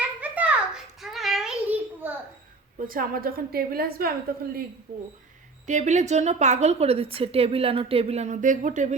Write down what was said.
আসবে তো তখন আমি লিখবো। বলছে আমার যখন টেবিল আসবে আমি তখন লিখবো। টেবিলের জন্য পাগল করে দিচ্ছে, টেবিল আনো টেবিল আনো, দেখবো টেবিল।